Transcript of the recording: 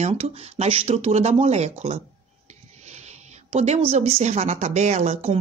Na estrutura da molécula. Podemos observar na tabela, com